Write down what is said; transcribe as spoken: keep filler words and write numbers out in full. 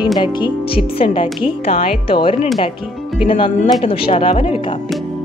ഉണ്ടാക്കി, ചിപ്സ് ഉണ്ടാക്കി, കായ തോരൻ ഉണ്ടാക്കി, പിന്നെ നന്നായിട്ടൊന്ന് ഉഷാറാവാൻ ഒരു കാപ്പി.